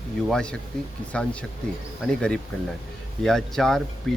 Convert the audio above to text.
युवा शक्ती, किसान शक्ती आनी गरीब कल्याण ह्या चार.